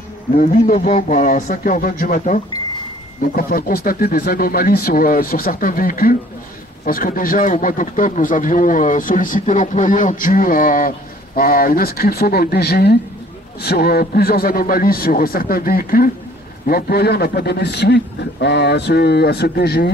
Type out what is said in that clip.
Le 8 novembre à 5h20 du matin, donc enfin constaté des anomalies sur certains véhicules, parce que déjà au mois d'octobre, nous avions sollicité l'employeur dû à une inscription dans le DGI sur plusieurs anomalies sur certains véhicules. L'employeur n'a pas donné suite à ce DGI.